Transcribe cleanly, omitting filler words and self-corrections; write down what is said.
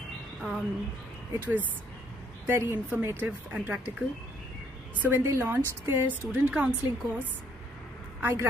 It was very informative and practical. So when they launched their student counseling course, I